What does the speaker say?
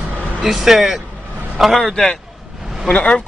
He said, I heard that when the earth.